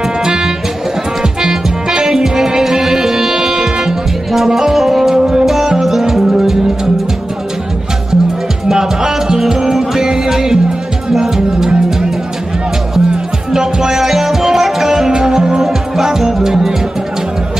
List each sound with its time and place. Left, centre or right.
0.2 s music: right; by 5.1 s centre
5.1 s music: right
5.4 s music: centre
8.6 s music: right
13.5 s music: right
13.9 s music: centre; by 15.6 s right
15.6 s music: centre